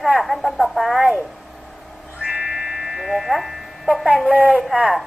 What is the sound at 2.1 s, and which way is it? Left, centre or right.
Music, centre.